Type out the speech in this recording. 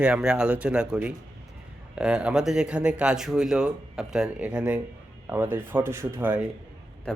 আমরা আলোচনা করি। আমাদের এখানে কাজ হইল আপনার এখানে আমাদের ফটোশ্যুট হয়।